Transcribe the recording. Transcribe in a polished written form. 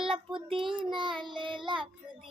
पुदीना लेला पुदीना।